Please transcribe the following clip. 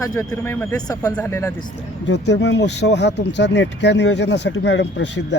हा ज्योतिर्मयमध्ये सफल झालेला दिसतो. ज्योतिर्मय महोत्सव हा तुमचा नेटक्या नियोजनासाठी मॅडम प्रसिद्ध.